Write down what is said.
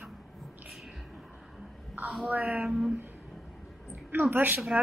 Але, ну, перше враження.